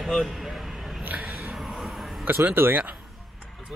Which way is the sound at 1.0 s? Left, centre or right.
Right.